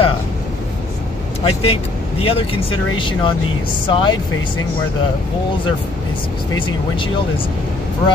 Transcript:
I think the other consideration on the side facing, where the holes are is facing your windshield, is for